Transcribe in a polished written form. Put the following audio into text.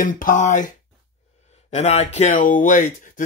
Pie. And I can't wait to